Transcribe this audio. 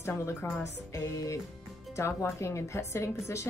Stumbled across a dog walking and pet sitting position.